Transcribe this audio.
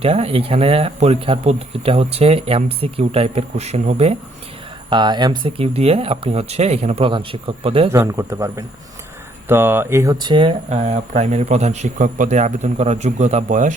এইখানে পরীক্ষার পদ্ধতিটা হচ্ছে এমসিকিউ টাইপের কোশ্চেন হবে। এমসিকিউ দিয়ে আপনি হচ্ছে এখানে প্রধান শিক্ষক পদে জয়েন করতে পারবেন। তো এই হচ্ছে প্রাইমারি প্রধান শিক্ষক পদে আবেদন করার যোগ্যতা, বয়স।